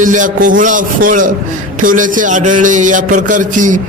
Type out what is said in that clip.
कोहळा फळ ठेवल्याचे आढळले. या प्रकारची.